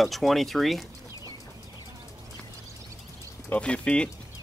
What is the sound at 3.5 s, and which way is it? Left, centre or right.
Speech, centre.